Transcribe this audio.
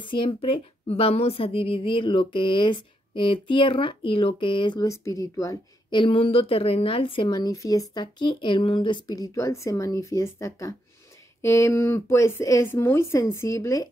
Siempre vamos a dividir lo que es tierra y lo que es lo espiritual. El mundo terrenal se manifiesta aquí, el mundo espiritual se manifiesta acá. Pues es muy sensible.